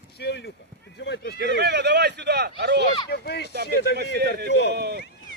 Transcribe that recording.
Ще, Ілюха, піджимай трошки вище. Кирмина, давай сюда! Хорош! Трошки вище, Там до Давид, Тимофея, Артем. до.